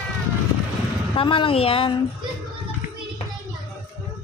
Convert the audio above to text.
Tama lang yan.